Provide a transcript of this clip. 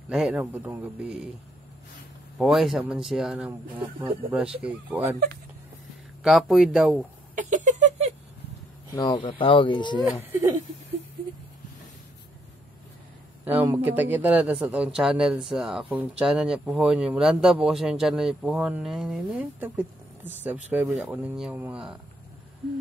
Lahi na pud tong gabi. Paway sa man siya ng mga brush kay kuan. Kapoy daw. No, katawag eh siya. Now, magkita-kita na ta sa atong channel, sa akong channel niya puhon. Yung mulanta po ko sa yung channel niya puhon. Tapit subscribe niya ako ninyo mga.